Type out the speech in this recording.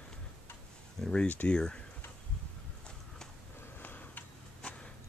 They raise deer.